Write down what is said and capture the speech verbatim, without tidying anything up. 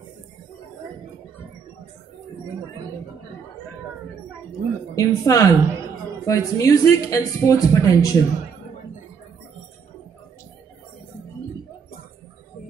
Imphal, for its music and sports potential.